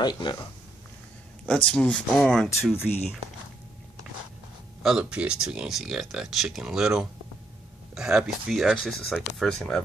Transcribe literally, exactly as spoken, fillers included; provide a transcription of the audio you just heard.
Right now, let's move on to the other P S two games. You got that Chicken Little, the Happy Feet. Actually, this is like the first game I ever